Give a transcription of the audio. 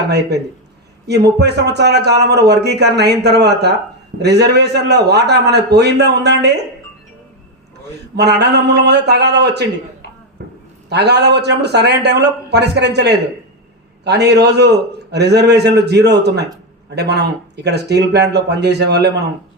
అయిపోయింది. ఈ 30 సంవత్సరాల కాలంలో వర్గీకరణ అయిన తర్వాత రిజర్వేషన్లో వాటా మనకు పోయిందా ఉందా అండి? మన అన్నదమ్ముల మధ్య తగాదా వచ్చింది. తగాదా వచ్చినప్పుడు సరైన టైంలో పరిష్కరించలేదు. కానీ ఈరోజు రిజర్వేషన్లు జీరో అవుతున్నాయి. అంటే మనం ఇక్కడ స్టీల్ ప్లాంట్లో పనిచేసే వాళ్ళే మనం.